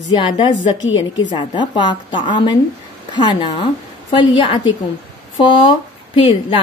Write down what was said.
ज़्यादा ज़की यानी कि ज़्यादा पाक, तआमन खाना, फलयातिकुम फ फिर।